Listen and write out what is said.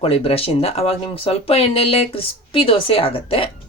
ಬ್ರಷಿಂದ. ಅವಾಗ ನಿಮ್ಗೆ ಸ್ವಲ್ಪ ಎಣ್ಣೆಲ್ಲೇ ಕ್ರಿಸ್ಪಿ ದೋಸೆ ಆಗುತ್ತೆ.